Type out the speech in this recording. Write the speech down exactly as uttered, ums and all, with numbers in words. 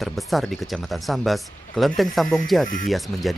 Terbesar di Kecamatan Sambas, Kelenteng Sambongja dihias menjadi